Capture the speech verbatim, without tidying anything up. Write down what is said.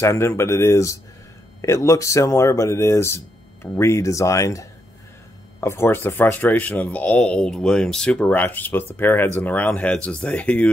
Ascendant, but it is, it looks similar, but it is redesigned. Of course, the frustration of all old Williams Super Ratchets, both the pear heads and the round heads, is they use